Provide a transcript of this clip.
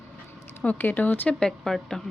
ওকে, এটা হচ্ছে ব্যাক পার্টটা।